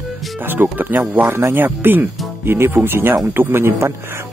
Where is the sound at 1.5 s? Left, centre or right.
Right.